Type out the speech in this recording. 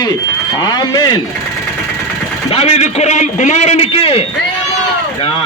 ఆమేన్. దావీదు కుమారునికి.